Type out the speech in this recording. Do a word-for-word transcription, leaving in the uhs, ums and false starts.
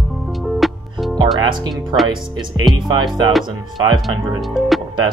Our asking price is eighty-five thousand five hundred dollars or best.